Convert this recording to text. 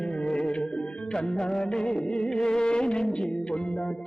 தன்னாலே நெஞ்சு ஒன்னாச்சு.